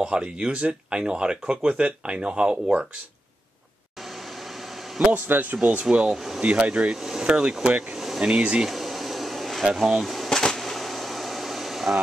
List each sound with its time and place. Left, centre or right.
0.0 s speech: right
5.0 s speech: right
5.3 s speech: right
6.0 s speech: centre
6.4 s speech: right
8.6 s bee: centre
9.8 s speech: centre
10.3 s a sound: centre
10.6 s air conditioning: centre